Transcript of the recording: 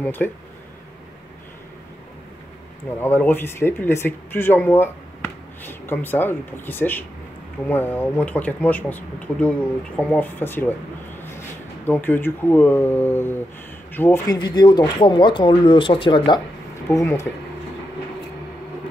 Montrer. Voilà, on va le reficeler, puis le laisser plusieurs mois comme ça, pour qu'il sèche. Au moins 3-4 mois, je pense. Entre 2 ou 3 mois facile, ouais. Donc du coup, je vous referai une vidéo dans 3 mois quand on le sortira de là, pour vous montrer.